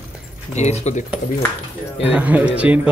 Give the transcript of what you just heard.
ये इसको देखो अभी हो, ये देखो, चेन।